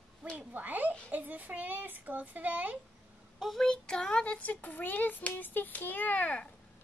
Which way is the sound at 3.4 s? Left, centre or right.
Centre.